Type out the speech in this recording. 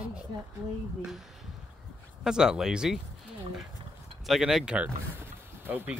Got lazy. That's not lazy. Yeah. It's like an egg carton. OP.